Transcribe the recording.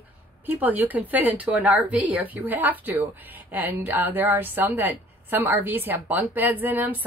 people you can fit into an RV if you have to. And there are some RVs have bunk beds in them.